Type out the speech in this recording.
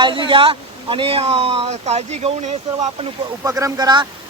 काळजी घ्या आणि काळजी घेऊन हे सर्व आपण उपक्रम करा.